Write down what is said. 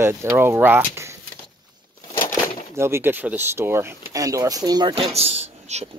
They're all rock. They'll be good for the store and or flea markets. Shipping.